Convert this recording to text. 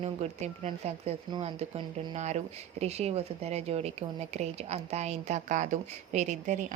గుర్తింపును, సక్సెస్ను అందుకుంటున్నారు. రిషి వసుధర జోడీకి ఉన్న క్రేజ్ అంతా ఇంతా కాదు. వీరిద్దరి.